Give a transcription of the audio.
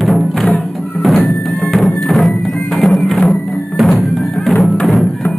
(no speech)